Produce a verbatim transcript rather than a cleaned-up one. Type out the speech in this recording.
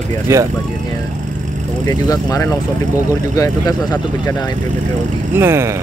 Biasa Ya. banjirnya. Kemudian juga kemarin longsor di Bogor juga, itu kan salah satu bencana hidrometeorologi. Nah.